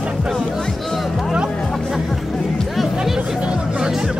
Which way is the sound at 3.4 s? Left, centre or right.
Right.